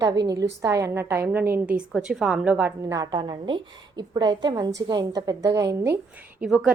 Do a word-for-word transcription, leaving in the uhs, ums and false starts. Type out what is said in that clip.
అవి నిలుస్తాయి అన్న టైంలో నేను తీసుకొచ్చి ఫామ్లో వాటిని నాటానండి. ఇప్పుడైతే మంచిగా ఇంత పెద్దగా అయింది. ఇవి ఒక.